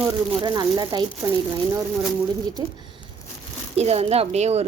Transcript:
ஒரு முறை நல்லா டைட் பண்ணிவிடுவேன். இன்னொரு முறை முடிஞ்சிட்டு இதை வந்து அப்படியே ஒரு.